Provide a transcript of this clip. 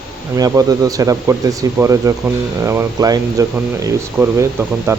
আমি আপাতত set up করতেছি, পরে যখন আমার ক্লায়েন্ট যখন ইউজ করবে তখন তার।